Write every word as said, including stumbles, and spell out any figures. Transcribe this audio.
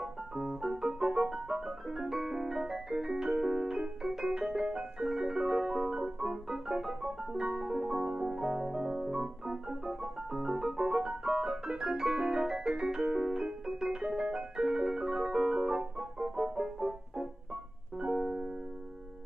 (no speech)